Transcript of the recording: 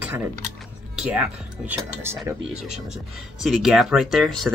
Kind of gap. Let me check on this side, it'll be easier. See the gap right there? So